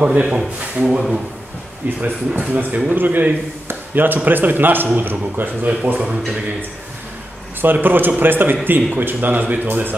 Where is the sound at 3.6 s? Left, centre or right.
Right.